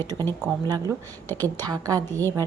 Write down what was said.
একটুখানি কম লাগলো। এটাকে ঢাকা দিয়ে এবার।